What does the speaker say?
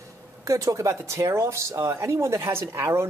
I'm going to talk about the tear-offs. Anyone that has an arrow